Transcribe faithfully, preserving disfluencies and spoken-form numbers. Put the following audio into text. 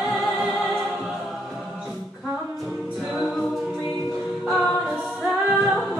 You come to me on a summer.